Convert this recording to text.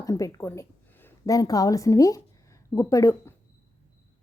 పక్కన పెట్టుకోండి. దానికి కావలసినవి గుప్పెడు.